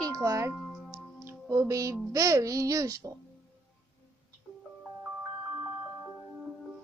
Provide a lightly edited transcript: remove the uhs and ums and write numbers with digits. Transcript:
Card will be very useful.